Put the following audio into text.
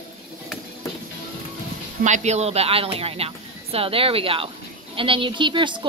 Might be a little bit idling right now. So there we go. And then you keep your